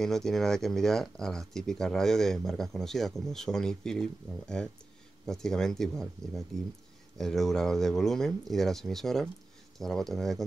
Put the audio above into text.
No tiene nada que envidiar a las típicas radios de marcas conocidas como Sony, Philips, es prácticamente igual. Lleva aquí el regulador de volumen y de las emisoras, todos los botones de